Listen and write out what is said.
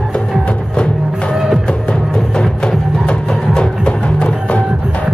(no speech)